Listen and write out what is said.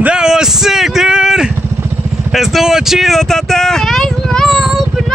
That was sick, dude. Estuvo chido, tata.